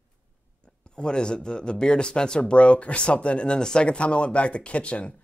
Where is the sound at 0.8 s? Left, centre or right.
Centre.